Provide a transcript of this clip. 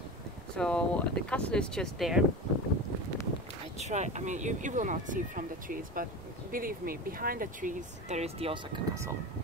So the castle is just there. I mean, you will not see from the trees, but believe me, behind the trees there is the Osaka Castle.